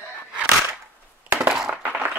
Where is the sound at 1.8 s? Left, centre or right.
Right.